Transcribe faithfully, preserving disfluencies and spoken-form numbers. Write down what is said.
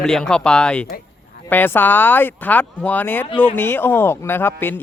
เลียงเข้าไป แปรซ้ายทัดหัวเนตลูกนี้ออกนะครับเป็น